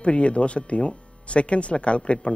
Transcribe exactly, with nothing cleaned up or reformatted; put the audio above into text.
பெரிய தோஷத்தையும் செகண்ட்ஸில் கால்குலேட் பண்ணுற.